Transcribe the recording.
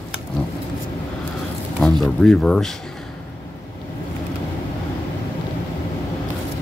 On the reverse.